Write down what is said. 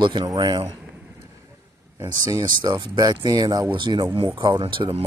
Looking around and seeing stuff. Back then, I was, you know, more caught into the